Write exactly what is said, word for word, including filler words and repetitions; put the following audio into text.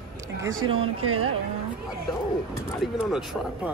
I guess you don't want to carry that around. I don't. Not even on a tripod.